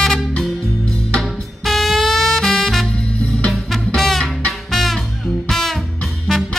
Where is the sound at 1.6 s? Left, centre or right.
Centre.